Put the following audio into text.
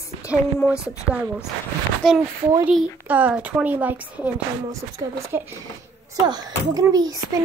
10 more subscribers. Then 20 likes and 10 more subscribers. Okay, so we're gonna be spinning.